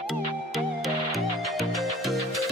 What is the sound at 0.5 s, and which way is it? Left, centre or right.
Music, centre.